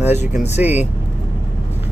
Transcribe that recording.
As you can see,